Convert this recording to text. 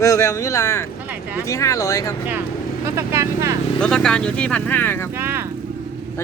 เบอร์แววมยุรา เท่าไหร่จ๊ะ อยู่ที่500ครับ จ้ะทศกัณฐ์ค่ะ ทศกัณฐ์อยู่ที่1,500ครับ จ้า